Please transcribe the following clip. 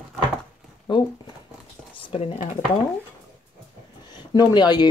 Oh, spilling it out the bowl. Normally I